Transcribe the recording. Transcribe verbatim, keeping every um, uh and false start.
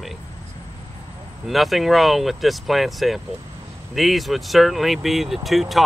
Me. Nothing wrong with this plant sample. These would certainly be the two top.